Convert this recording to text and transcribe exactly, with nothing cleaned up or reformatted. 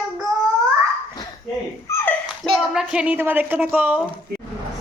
চলো আমরা খেয়ে নিই, তোমরা দেখতে থাকো।